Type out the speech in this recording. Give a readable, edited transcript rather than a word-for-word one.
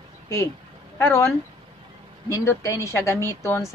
Okay. Karon nindot kay ni siya gamiton.